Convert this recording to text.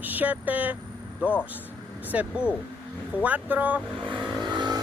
7, 2. Cebu, 4.